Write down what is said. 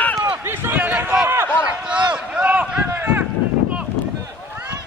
Bora!